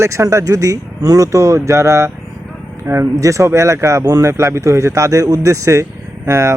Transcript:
কালেকশানটা যদি মূলত যারা যেসব এলাকা বন্যায় প্লাবিত হয়েছে তাদের উদ্দেশ্যে।